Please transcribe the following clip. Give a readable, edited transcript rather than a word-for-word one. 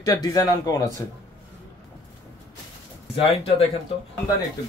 একটা design uncommon আছে, ডিজাইনটা দেখেন তো, আমদানি একটা।